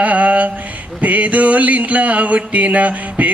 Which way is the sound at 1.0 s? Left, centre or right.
Right.